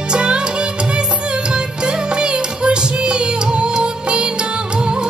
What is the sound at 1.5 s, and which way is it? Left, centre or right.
Music, right.